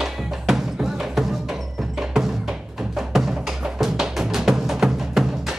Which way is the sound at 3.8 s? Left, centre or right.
Centre.